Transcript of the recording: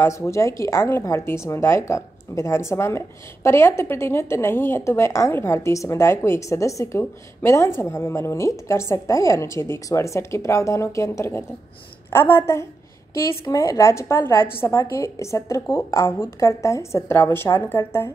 हो जाए कि आंग्ल भारतीय समुदाय का विधानसभा में पर्याप्त प्रतिनिधित्व नहीं है तो वह आंग्ल भारतीय समुदाय को एक सदस्य को विधानसभा में मनोनीत कर सकता है, अनुच्छेद 168 के प्रावधानों के अंतर्गत। अब आता है कि इसमें राज्यपाल राज्यसभा के सत्र को आहूत करता है, सत्रावसान करता है।